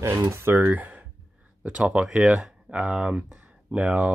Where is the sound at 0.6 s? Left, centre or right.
Right.